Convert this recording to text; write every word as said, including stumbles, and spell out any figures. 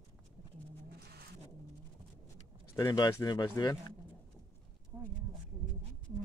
Standing by, standing by, Steven. Oh yeah.